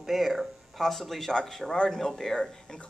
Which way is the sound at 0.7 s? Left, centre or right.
Centre.